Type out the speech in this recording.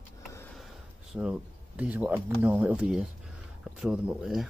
So these are what I've normally other years. I throw them away.